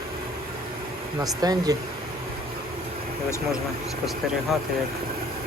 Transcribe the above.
На стенді. І ось можна спостерігати, як